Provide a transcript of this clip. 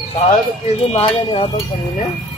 सारे तो किसी ना गए यहाँ तो कमीने।